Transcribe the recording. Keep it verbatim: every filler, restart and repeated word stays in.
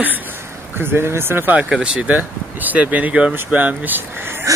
Kuzenimin sınıf arkadaşıydı. İşte beni görmüş, beğenmiş.